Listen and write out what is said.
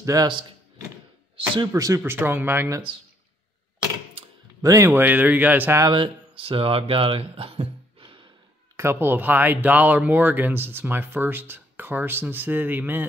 Desk. Super, super strong magnets. But anyway, there you guys have it. So I've got a couple of high dollar Morgans. It's my first Carson City Mint.